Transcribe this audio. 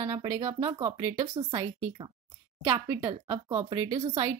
पड़ेगा अपना cooperative society का। कैपिटल, अब कोऑपरेटिव सोसाइटी।